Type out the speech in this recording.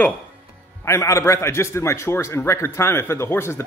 So, I am out of breath. I just did my chores in record time. I fed the horses, the